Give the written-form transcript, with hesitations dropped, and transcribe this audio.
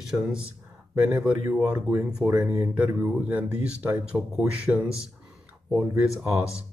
Whenever you are going for any interviews, and these types of questions always ask.